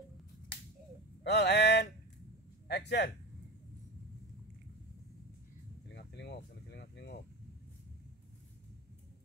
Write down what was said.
Roll and action. Celingak celinguk, sambil celingak celinguk.